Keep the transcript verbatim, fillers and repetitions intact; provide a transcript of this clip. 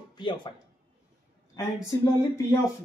P of I. And similarly P of